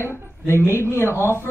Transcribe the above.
They made me an offer.